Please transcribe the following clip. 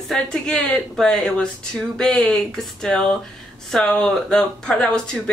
Said to get, but it was too big still. So the part that was too big.